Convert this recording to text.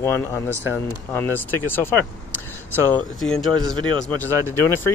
One on this 10 on this ticket so far. So if you enjoyed this video as much as I did doing it for